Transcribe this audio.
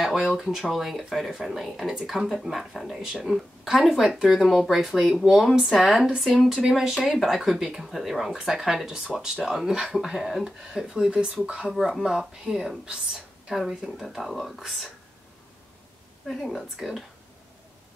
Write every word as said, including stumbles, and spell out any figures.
Oil Controlling Photo Friendly, and it's a Comfort Matte Foundation. Kind of went through them all briefly. Warm Sand seemed to be my shade, but I could be completely wrong because I kind of just swatched it on the back of my hand. Hopefully this will cover up my pimps. How do we think that that looks? I think that's good.